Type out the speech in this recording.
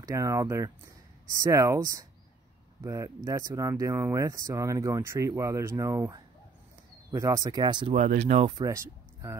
Down all their cells, but that's what I'm dealing with. So I'm going to go and treat while there's no, with oxalic acid, while there's no fresh